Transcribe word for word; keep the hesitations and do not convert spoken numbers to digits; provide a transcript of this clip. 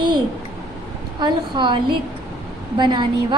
एक, अल खालिक बनाने।